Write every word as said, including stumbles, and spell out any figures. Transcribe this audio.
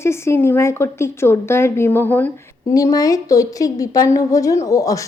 শ্রী নিমাই কর্তৃক চোরদ্বয়ের বিমোহন, নিমাইয়ের তৈত্রিক বিপন্ন ভোজন ও।